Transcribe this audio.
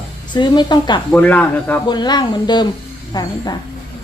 ซื้อไม่ต้องกลับ บนล่างนะครับ บนล่างเหมือนเดิมค่ะคุณตา